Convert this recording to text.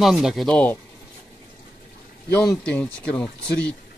なんだけど、4.1キロの釣り。